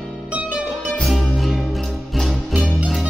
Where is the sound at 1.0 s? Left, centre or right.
Centre.